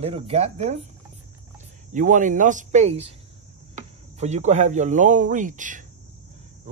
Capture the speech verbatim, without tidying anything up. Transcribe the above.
Little gap there. You want enough space for you could have your long reach.